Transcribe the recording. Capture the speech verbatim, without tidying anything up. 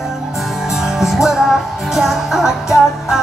Is what I got, I got.